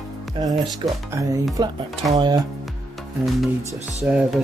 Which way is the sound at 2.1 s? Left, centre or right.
Centre.